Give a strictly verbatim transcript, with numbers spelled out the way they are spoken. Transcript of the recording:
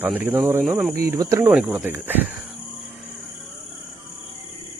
തന്നിരിക്കുന്നതെന്ന് പറയുന്നത് നമുക്ക് ഇരുപത്തിരണ്ട് മണിക്കൂറത്തേക്ക്.